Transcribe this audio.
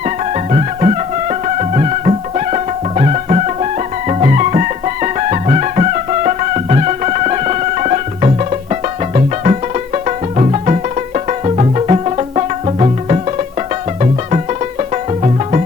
(no speech)